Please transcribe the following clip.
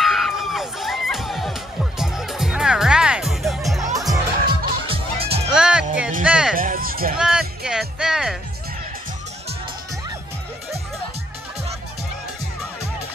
All right. Look at this. Look at this.